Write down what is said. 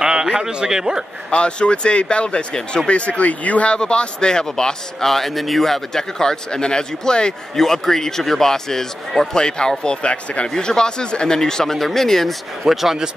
How does the game work? So it's a battle dice game. So basically you have a boss, they have a boss, and then you have a deck of cards, and then as you play, you upgrade each of your bosses or play powerful effects to kind of use your bosses, and then you summon their minions, which on this